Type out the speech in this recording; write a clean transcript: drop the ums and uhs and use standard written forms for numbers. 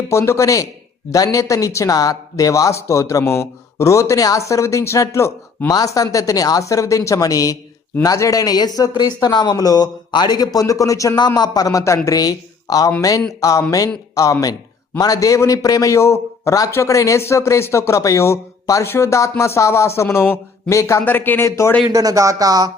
పొందుకునే ధన్యతనిచ్చిన దేవా స్తోత్రము. రూతుని ఆశీర్వదించినట్లు మా సంతతిని ఆశీర్వదించమని నజరేయుడైన యేసుక్రీస్తు నామములో అడిగి పొందుకొనుచున్నా మా పరమ తండ్రి. Amen, amen, amen. మన దేవుని ప్రేమయు రక్షకుడైన యేసుక్రీస్తు కృపయు పరిశుద్ధాత్మ సావాసమును మీకందరికీ తోడయుండును గాక.